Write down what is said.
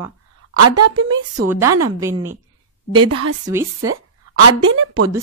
අද අපි මේ සූදානම් වෙන්නේ 2020 අධ්‍යයන පොදු.